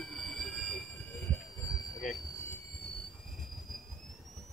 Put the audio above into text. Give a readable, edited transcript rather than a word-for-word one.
Okay.